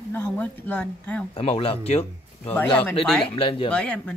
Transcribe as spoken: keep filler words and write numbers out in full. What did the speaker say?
Nó không có lên, thấy không? Phải màu lợt trước rồi lợt Bởi mình phải đi đi đậm lên giờ. Bởi vậy mình.